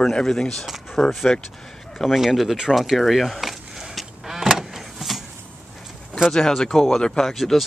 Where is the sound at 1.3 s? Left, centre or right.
Centre.